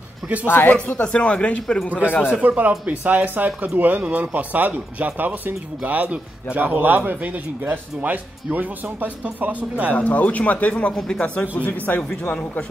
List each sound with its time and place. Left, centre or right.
0.5 s speech: left
0.9 s speech: centre
1.9 s speech: right
9.9 s speech: left